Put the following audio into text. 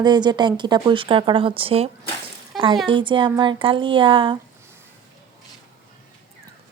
এই যে ট্যাঙ্কিটা পরিষ্কার করা হচ্ছে। আর এই যে আমার কালিয়া।